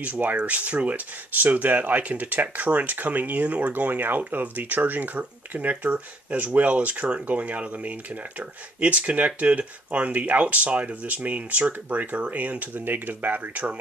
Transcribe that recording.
Wires through it so that I can detect current coming in or going out of the charging connector as well as current going out of the main connector. It's connected on the outside of this main circuit breaker and to the negative battery terminal.